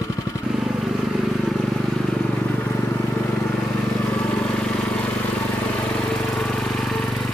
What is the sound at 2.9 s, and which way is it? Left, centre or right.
Vehicle, left.